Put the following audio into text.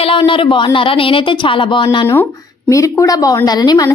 ఎలా ఉన్నారు? బాగున్నారా? నేనైతే చాలా బాగున్నాను. మీరు కూడా బాగుండాలని.